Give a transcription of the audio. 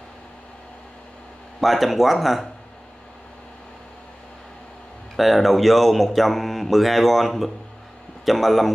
300W ha. Đây là đầu vô 112V, 135.